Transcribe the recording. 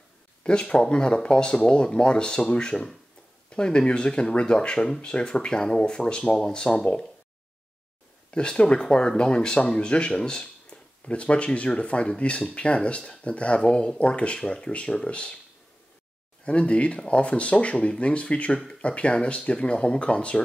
This problem had a possible, modest solution, playing the music in a reduction, say for piano or for a small ensemble. This still required knowing some musicians, but it's much easier to find a decent pianist than to have a whole orchestra at your service. And indeed, often social evenings featured a pianist giving a home concert.